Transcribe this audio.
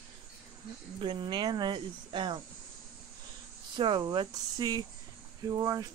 Banana is out. So let's see who our